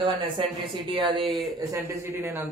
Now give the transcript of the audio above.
One eccentricity, అది eccentricity నేను.